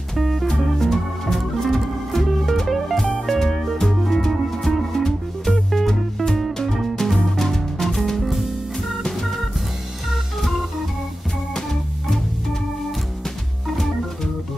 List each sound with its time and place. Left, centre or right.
0.2 s music: centre